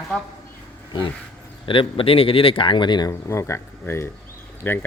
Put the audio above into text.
ก็ จะได้บัดนี้นี่ก็ได้กลางบัดนี้นะเมากะไปแบ่ง